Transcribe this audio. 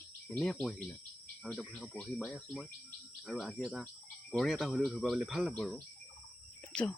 এনেই কওঁ সেইগিলা। আৰু এতিয়া বঢ়িয়াকৈ বৰশী বাই আছোঁ মই। আৰু আজি এটা গৰৈ এটা হ'লেও ধৰিব পাৰিলে ভাল লাগিব আৰু।